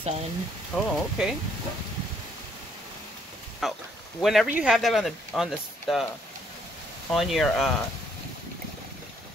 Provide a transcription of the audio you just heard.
Sun. Oh, okay. Oh, whenever you have that on your.